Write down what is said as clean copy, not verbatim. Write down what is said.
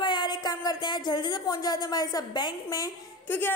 यार एक काम करते हैं, जल्दी से पहुंच जाते हैं भाई साहब बैंक में, क्योंकि।